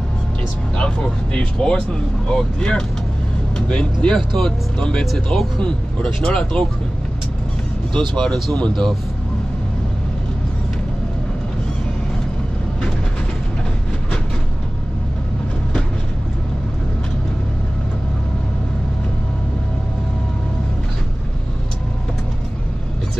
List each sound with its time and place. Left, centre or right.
0.7 s speech: centre
7.9 s speech: centre